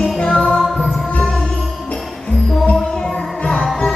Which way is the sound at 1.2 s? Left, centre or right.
Left.